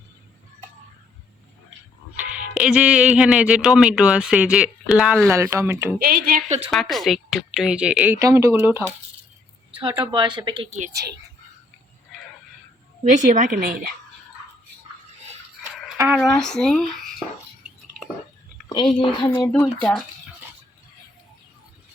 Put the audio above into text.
এই যে এইখানে যে টমেটো আছে, এই যে লাল লাল টমেটো। এই যে একটা ছোট পাকছে একটু একটু, এই যে এই টমেটো গুলো উঠাও। ছোট বয়সে পেকে গিয়েছে, বেশি বাকি নেই এরা। আরো আছে, এই যে এখানে দুইটা।